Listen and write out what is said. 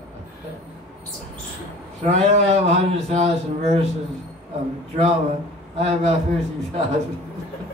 So I don't have 100,000 verses of drama. I have about 50,000.